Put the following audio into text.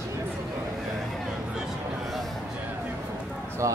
So.